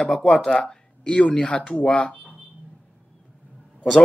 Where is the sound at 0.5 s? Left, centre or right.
Centre.